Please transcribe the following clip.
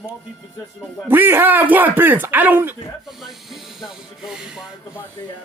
We have weapons. I don't.